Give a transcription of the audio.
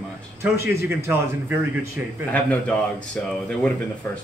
Much. Toshi, as you can tell, is in very good shape. I have no dogs, so they would have been the first.